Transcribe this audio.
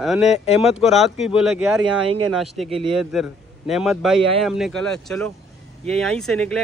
मैंने अहमद को रात को ही बोला कि यार यहाँ आएंगे नाश्ते के लिए, इधर नेमत भाई आए, हमने कहा चलो ये यहीं से निकले।